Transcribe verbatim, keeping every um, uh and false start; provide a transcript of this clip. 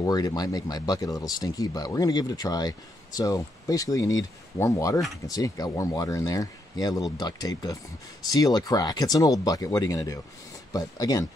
Worried it might make my bucket a little stinky, but we're gonna give it a try. So basically you need warm water. You can see, got warm water in there. Yeah, a little duct tape to seal a crack. It's an old bucket. What are you gonna do? But again,